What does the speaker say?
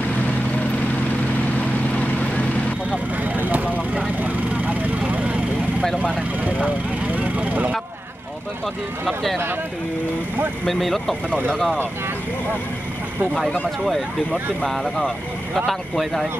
ไปโรงพยาบาลนะครับ อ๋อเบื้องต้นที่รับแจ้งนะครับคือมันมีรถตกถนนแล้วก็ กู้ภัยก็มาช่วยดึงรถขึ้นมาแล้วก็ตั้งกลวยได้